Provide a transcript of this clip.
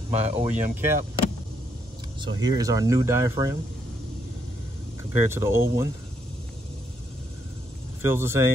My OEM cap. So here is our new diaphragm compared to the old one. Feels the same.